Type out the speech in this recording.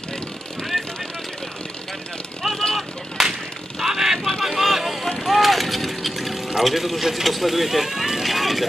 A už je to tu, všetci to sledujete.